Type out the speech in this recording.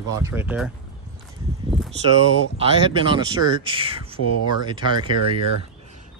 Box right there. So I had been on a search for a tire carrier.